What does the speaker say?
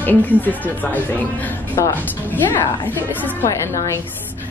Inconsistent sizing, but yeah, I think this is quite a nice